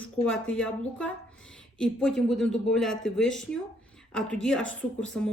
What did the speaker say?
Тушкувати яблука, і потім будемо додавати вишню, а тоді аж цукор самому.